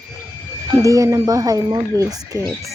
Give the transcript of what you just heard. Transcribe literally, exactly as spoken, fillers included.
Hindi yan ang bahay mo, Biscuits.